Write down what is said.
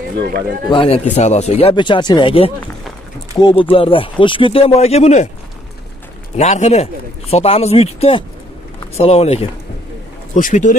Yo'q, variant yo'q. Variantga savdosi yo'q. Gap charchamang aka. Kobaltlarda qo'shib ketaymi boy aka buni? Narxini sotamizmi YouTube'da? Assalomu alaykum. Qo'shib ketavering.